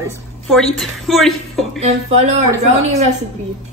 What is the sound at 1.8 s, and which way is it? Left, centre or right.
Speech, right.